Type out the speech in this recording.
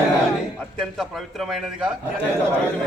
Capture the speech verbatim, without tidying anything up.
అత్యంత పవిత్రమైనదిగా.